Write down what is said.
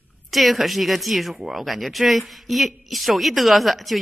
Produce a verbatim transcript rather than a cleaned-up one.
这个可是一个技术活，我感觉这一手一嘚瑟就。